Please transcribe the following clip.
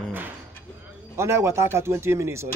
Ọ na-eweta aka 20 minutes.